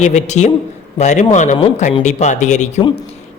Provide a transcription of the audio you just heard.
வெற்றியும் வருமானமும் கண்டிப்பாக அதிகரிக்கும்.